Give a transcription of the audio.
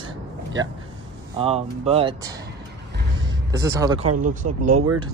Yeah. But this is how the car looks like lowered.